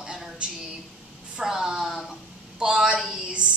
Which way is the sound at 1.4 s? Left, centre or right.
Centre.